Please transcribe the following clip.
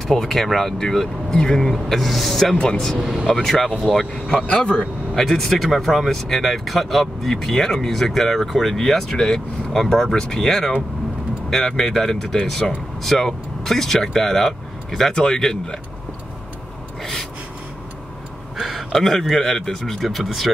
Pull the camera out and do even a semblance of a travel vlog. However, I did stick to my promise and I've cut up the piano music that I recorded yesterday on Barbara's piano, and I've made that into today's song. So please check that out, because that's all you're getting today. I'm not even gonna edit this, I'm just gonna put this straight.